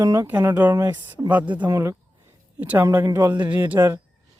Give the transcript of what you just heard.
জন্য কেন ডরমেক্স বাধ্যতামূলক, এটা আমরা কিন্তু অলরেডি এটার